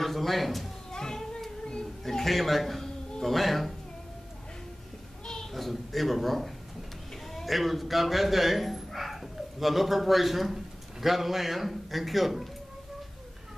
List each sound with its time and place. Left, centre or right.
0.0 s speech: centre
0.9 s children playing: left
2.0 s a man's voice: centre
5.2 s a sound: left
5.5 s a man's voice: centre